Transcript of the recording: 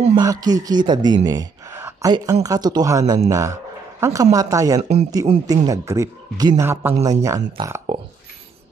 Makikita din ay ang katotohanan na ang kamatayan unti-unting nag-grip, ginapang na niya ang tao.